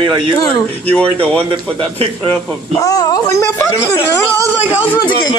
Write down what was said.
Like you weren't the one that put that picture up of. Oh, I was like, man, fuck you, dude. I was like, I was about to get